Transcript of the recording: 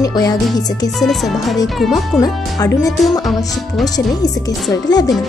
ඔයාගේ හිසකෙස්වල ස්වභාවය කුමක් වුණත් අඩු නැතුවම අවශ්‍ය පෝෂණය හිසකෙස් වලට ලැබෙනවා.